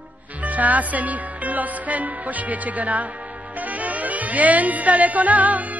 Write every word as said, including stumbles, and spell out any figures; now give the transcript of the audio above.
Czasem ich los hen po świecie gna, więc daleko na.